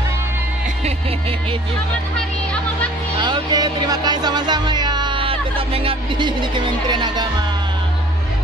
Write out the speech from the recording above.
Selamat Hari Amal Bakti. Oke, terima kasih sama-sama ya. Tetap mengabdi di Kementerian Agama.